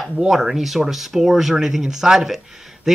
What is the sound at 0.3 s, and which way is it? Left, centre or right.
Speech, centre.